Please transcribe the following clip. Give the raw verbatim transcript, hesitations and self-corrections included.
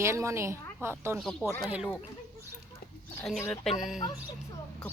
เห็นมั้นี่เพราะต้นข้าวโพดไว้ให้ลูก อันนี้มันเป็น